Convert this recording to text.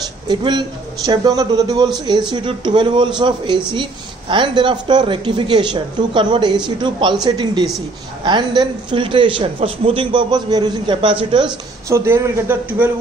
It will step down the 230 volts AC to 12 volts of AC, and then after rectification to convert AC to pulsating DC, and then filtration. For smoothing purpose we are using capacitors, so there we will get the 12